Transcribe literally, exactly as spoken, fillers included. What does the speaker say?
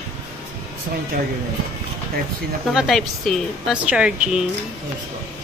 Gusto ko yung charger na yun. Type C na po. Naka type C. Fast charging. Yes po.